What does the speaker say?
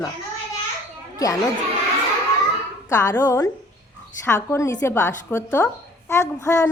না। কেন? কারণ সাঁকোর নিচে বাস করত এক ভয়ানক।